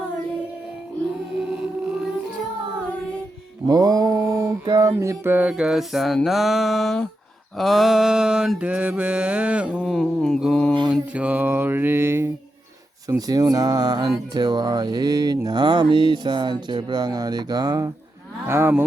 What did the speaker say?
Mungkan myit hpe gasat na, anhte hpe n-gun jaw rit. Sumsing na anhte Wa e, na mying san chyoi pra nga rit ga, na mung